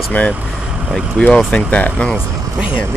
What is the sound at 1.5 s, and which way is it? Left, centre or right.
Speech, left.